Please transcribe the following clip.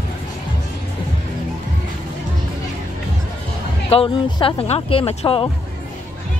កូនសិស្សទាំងអស់គេមកឈរ។